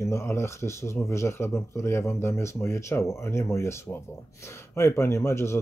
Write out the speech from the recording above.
No ale Chrystus mówi, że chlebem, który ja wam dam, jest moje ciało, a nie moje słowo. Oj, Panie Madzie, za